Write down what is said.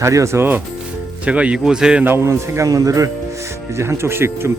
자리여서 제가 이곳에 나오는 생강근들을 이제 한쪽씩 좀.